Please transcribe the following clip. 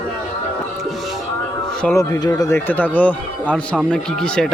চলো ভিডিওটা দেখতে থাকো, আর সামনে কি কি সেট।